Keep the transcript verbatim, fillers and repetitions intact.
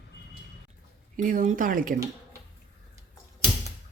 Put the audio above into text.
ഇനി ഇതൊന്ന് താളിക്കണം.